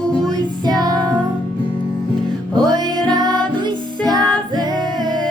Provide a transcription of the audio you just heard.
Ой, радуйся.